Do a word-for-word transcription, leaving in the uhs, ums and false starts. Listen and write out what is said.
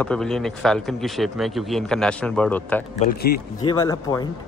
Pavilion एक falcon की shape में है क्योंकि इनका नेशनल बर्ड होता है। बल्कि ये वाला पॉइंट।